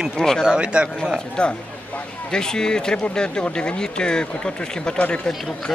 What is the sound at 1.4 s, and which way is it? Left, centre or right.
Speech, left.